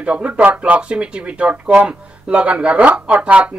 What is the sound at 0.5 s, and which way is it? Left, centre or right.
Speech, right.